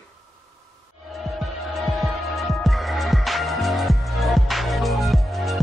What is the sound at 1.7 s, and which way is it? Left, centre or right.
Music, centre.